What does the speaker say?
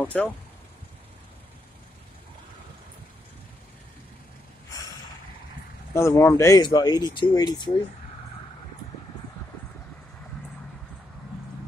Motel. Another warm day is about 82, 83.